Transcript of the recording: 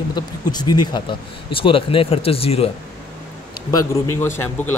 मतलब कि कुछ भी नहीं खाता, इसको रखने का खर्चा ज़ीरो है। बस ग्रूमिंग और शैम्पू के।